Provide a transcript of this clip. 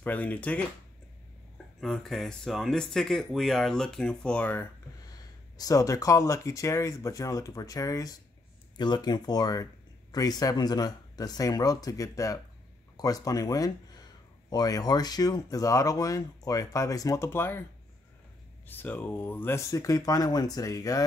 Fairly new ticket. Okay, so on this ticket we are looking for, so they're called lucky cherries, but you're not looking for cherries. You're looking for 3 sevens in the same row to get that corresponding win, or a horseshoe is an auto win, or a 5x multiplier. So let's see if we find a win today, you guys.